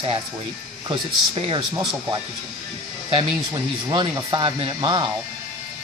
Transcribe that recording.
Athlete because it spares muscle glycogen. That means when he's running a 5-minute mile,